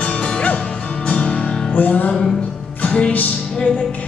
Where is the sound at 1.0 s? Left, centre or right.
Left.